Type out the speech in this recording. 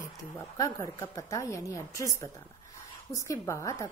रहती हूँ, आपका घर का पता यानी एड्रेस बताना। उसके बाद।